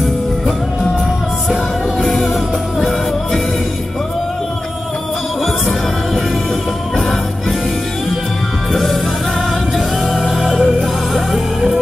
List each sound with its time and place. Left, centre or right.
2.0 s music: left
10.6 s music: centre